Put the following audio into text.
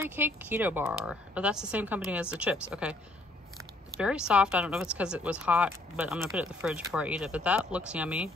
Cake Keto Bar. Oh, that's the same company as the chips. Okay. Very soft. I don't know if it's because it was hot, but I'm going to put it in the fridge before I eat it. But that looks yummy.